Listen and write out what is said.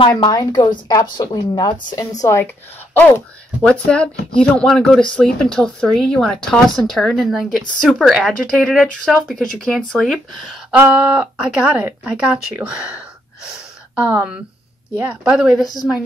My mind goes absolutely nuts, and it's like, oh, what's that? You don't want to go to sleep until 3? You want to toss and turn and then get super agitated at yourself because you can't sleep? I got it. I got you. Yeah. By the way, this is my